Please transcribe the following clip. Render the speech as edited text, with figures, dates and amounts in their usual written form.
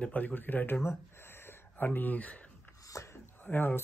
नेपाली गोर्खे राइडरमा। अनि यहाँहरू।